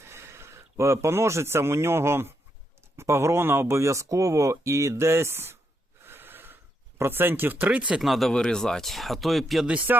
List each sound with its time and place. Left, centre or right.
0.0 s speech: right
6.0 s gasp: right
7.0 s speech: right
8.0 s speech: centre
8.3 s speech: centre
9.6 s speech: right